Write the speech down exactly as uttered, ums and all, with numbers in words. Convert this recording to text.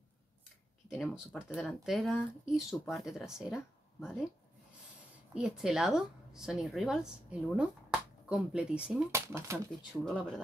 Aquí tenemos su parte delantera y su parte trasera, ¿vale? Y este lado, Sonic Rivals, el uno, completísimo, bastante chulo, la verdad.